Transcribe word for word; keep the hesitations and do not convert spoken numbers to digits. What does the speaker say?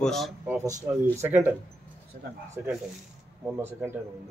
First అది second time second second time మొన్న second time అయింది.